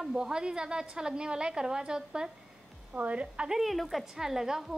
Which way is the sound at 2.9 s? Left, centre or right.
Right.